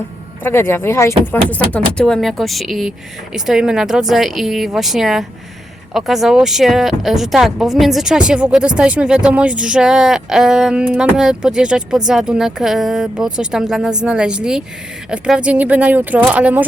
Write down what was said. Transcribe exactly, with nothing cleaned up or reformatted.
Tragedia. Wyjechaliśmy w końcu stamtąd tyłem jakoś i, i stoimy na drodze i właśnie okazało się, że tak, bo w międzyczasie w ogóle dostaliśmy wiadomość, że em, mamy podjeżdżać pod załadunek, e, bo coś tam dla nas znaleźli. Wprawdzie niby na jutro, ale może.